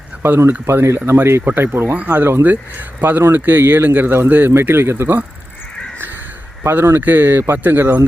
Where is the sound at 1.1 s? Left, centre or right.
Right.